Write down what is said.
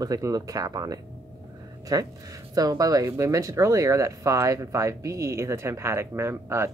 Looks like a little cap on it. Okay, so by the way, we mentioned earlier that 5 and 5B is a tympanic